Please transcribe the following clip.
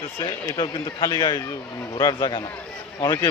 এটাও কিন্তু খালি গায়ে ঘোরার জায়গা না, অনেকে।